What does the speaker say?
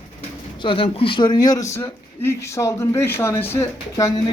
Zaten kuşların yarısı, ilk saldığım 5 tanesi kendini.